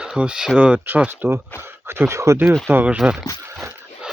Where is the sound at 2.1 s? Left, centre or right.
Right.